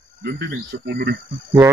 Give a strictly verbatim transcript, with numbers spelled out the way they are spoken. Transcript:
Diyan din eh, sa puno rin.